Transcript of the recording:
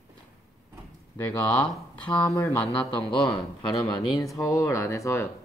내가 탐을 만났던 건 다름 아닌 서울 안에서였다.